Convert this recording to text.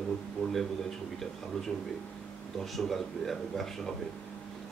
করলে বোধহয় ছবিটা ভালো চলবে, দর্শক আসবে এবং ব্যবসা হবে।